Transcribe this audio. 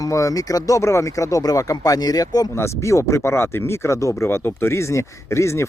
Мікродобрива компанії Ріаком. У нас біопрепарати, мікродобрива, тобто різні.